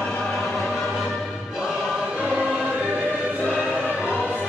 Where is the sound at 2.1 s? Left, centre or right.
Centre.